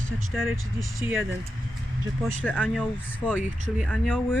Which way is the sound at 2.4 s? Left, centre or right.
Centre.